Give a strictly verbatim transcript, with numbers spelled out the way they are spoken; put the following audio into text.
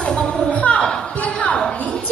我们五号编号林。